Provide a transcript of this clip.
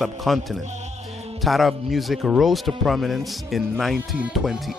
Subcontinent. Taarab music rose to prominence in 1928.